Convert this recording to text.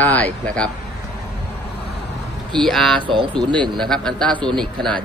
ได้นะครับ TR 201นะครับอัลตราโซนิกขนาด